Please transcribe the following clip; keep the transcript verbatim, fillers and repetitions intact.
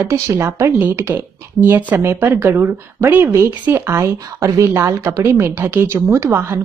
शिला पर लेट गए। नियत समय पर गरुड़ बड़े वेग से आए और वे लाल कपड़े में ढके जीमूतवाहन।